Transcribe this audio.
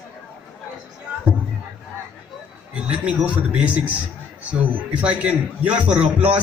Let me go for the basics. So if I can hear for applause.